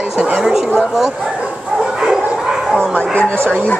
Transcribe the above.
And energy level. Oh my goodness, are you